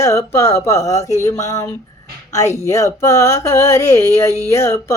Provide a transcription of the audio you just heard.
അയ്യപ്പ പാഹി മാം. അയ്യപ്പ ഹരേ അയ്യപ്പ.